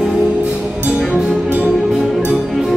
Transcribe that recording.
(no speech)